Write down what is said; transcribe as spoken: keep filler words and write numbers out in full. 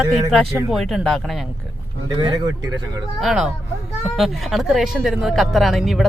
ഈ പ്രാവശ്യം പോയിട്ട് ഉണ്ടാക്കണം ഞങ്ങക്ക്. എന്റെ പേരൊക്കെ വെട്ടി റേഷൻ കാർഡ്. ആണോ? അനക്ക് റേഷൻ തരുന്നത് ഖത്തറാണ്. ഇനി ഇവിടെ.